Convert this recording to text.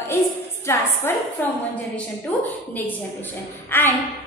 Is transferred from one generation to next generation. And